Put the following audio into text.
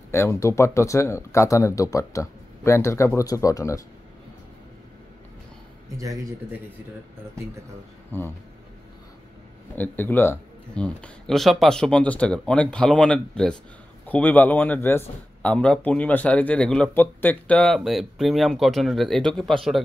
এবং দোপাট্টা হচ্ছে কাতানের দোপাট্টা, প্যান্টের কাপড় হচ্ছে কটনের। এই যে আগে যেটা দেখাইছি এটা আরো তিনটা কালার। এগুলা এগুলো সব 550 টাকার। অনেক ভালো মানের ড্রেস, খুবই ভালো মানের ড্রেস। আমরা পূর্ণিমা শাড়ি যে রেগুলার প্রত্যেকটা প্রিমিয়াম কটনের ড্রেস, এটা কি 500 টাকা?